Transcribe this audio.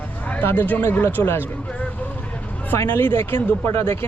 তাদের জন্য এগুলো চলে আসবে। ফাইনালি দেখেন দোপাট্টা দেখেন।